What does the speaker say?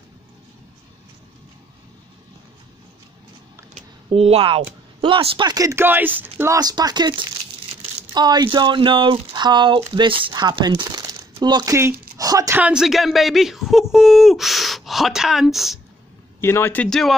Wow. Last packet, guys. Last packet. I don't know how this happened. Lucky. Hot hands again, baby. Hot hands. United duo.